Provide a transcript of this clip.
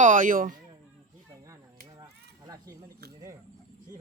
อยู่ ที่ไปงานอะไรว่าเอาลาบชีนมันได้กินเด้อ